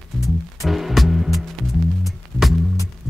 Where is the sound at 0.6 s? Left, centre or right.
Centre.